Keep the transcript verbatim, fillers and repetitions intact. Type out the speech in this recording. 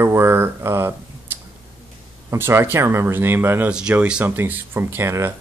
Where uh, I'm sorry, I can't remember his name, but I know it's Joey something from Canada.